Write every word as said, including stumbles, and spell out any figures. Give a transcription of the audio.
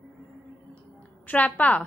Trapa.